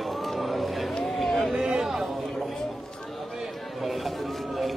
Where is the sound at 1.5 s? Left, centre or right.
Centre.